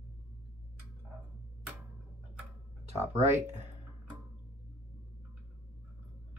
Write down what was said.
Top right.